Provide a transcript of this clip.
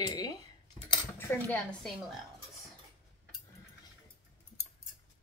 Trim down the seam allowance.